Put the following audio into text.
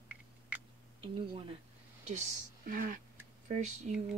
And you want to just, first you